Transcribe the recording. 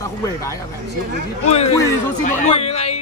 Không về cái là mẹ xíu cái gì. Ui, ui, xin lỗi luôn.